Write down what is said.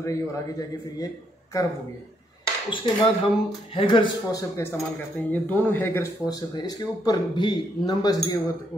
रही है और आगे जाके फिर ये कर्व हो गई। उसके बाद हम हैगर्स फोर्सेप का इस्तेमाल करते हैं। ये दोनों हैगर्स फोर्सेप है, इसके ऊपर भी नंबर्स दिए हुए।